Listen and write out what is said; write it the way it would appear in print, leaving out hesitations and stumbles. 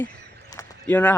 Iyon.